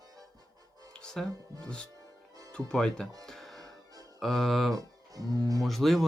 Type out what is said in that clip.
Все, вступайте. Можливо,